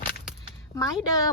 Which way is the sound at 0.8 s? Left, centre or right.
Centre.